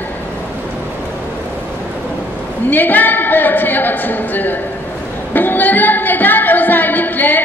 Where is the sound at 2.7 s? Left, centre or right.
Left.